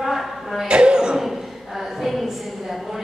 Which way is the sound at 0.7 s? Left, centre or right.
Right.